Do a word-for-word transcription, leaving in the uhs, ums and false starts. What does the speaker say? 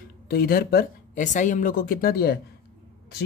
तो इधर पर एस I हम लोग को कितना दिया है?